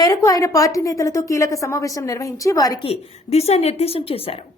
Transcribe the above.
మేరకు ఆయన పార్టీ నేతలతో కీలక సమావేశం నిర్వహించి వారికి దిశానిర్దేశం చేశారు.